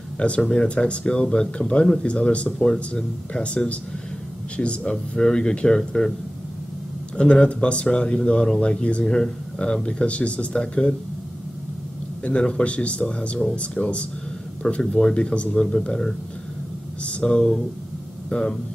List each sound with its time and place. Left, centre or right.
0.4 s speech: centre
7.2 s speech: left
12.2 s speech: left
15.9 s speech: centre
17.0 s speech: left